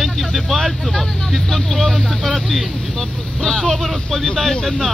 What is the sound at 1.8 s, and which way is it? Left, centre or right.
Speech, centre.